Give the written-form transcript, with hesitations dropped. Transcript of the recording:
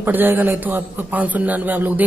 पड़ जाएगा, नहीं तो आपको 599 आप लोग देख।